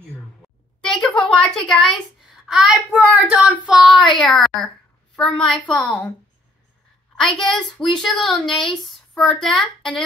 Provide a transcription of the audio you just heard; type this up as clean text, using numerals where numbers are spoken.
Thank you for watching, guys. I burned on fire for my phone. I guess we should go nice for them, and.